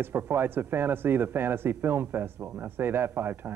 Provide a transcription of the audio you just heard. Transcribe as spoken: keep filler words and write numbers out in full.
For Flights of Fantasy, the Fantasy Film Festival. Now say that five times.